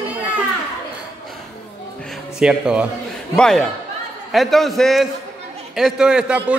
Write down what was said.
Cierto. Vaya. Entonces, esto está a punto.